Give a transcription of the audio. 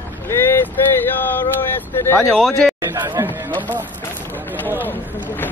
Please take your row yesterday. 아니 어제.